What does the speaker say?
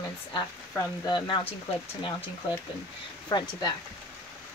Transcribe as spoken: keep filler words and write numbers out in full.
From the mounting clip to mounting clip and front to back.